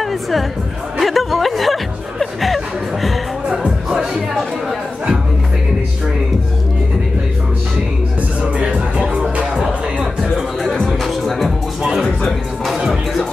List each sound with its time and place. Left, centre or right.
0.0 s music: centre
8.4 s music: right
10.3 s music: centre
12.6 s music: centre